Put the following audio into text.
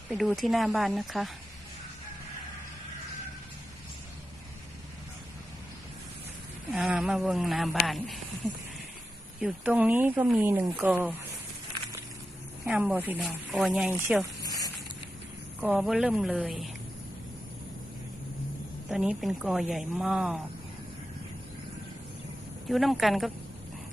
ไปดูที่หน้าบ้านนะคะ มาเบิ่งหน้าบ้าน อยู่ตรงนี้ก็มีหนึ่งกอ งามบ่พี่น้องกอใหญ่เชียว กอบ่เริ่มเลย ตอนนี้เป็นกอใหญ่มาก อยู่น้ำกันก็